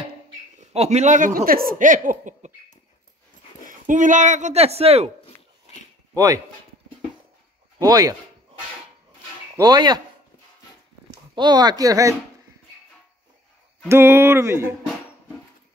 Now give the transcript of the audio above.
O milagre aconteceu. O milagre aconteceu. Oi. Olha. Olha. Oh, aqui é duro, menino.